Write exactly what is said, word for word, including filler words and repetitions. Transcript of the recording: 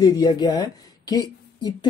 दे दिया गया है कि इतने।